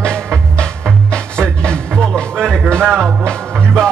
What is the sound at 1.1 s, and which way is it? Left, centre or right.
Music, centre.